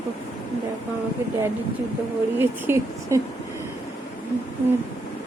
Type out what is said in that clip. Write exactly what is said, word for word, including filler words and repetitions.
দেখো, আমাকে ড্যাডির জুতো পরিয়ে দিয়েছে।